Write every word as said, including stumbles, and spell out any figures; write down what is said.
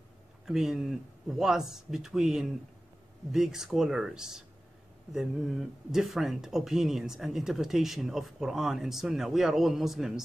I mean, was between big scholars, the different opinions and interpretation of Quran and Sunnah. We are all Muslims.